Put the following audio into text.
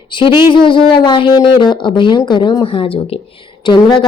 शिरी झुळझुळ वाहे Ner Abhyankar महाजोगी. चंद्र.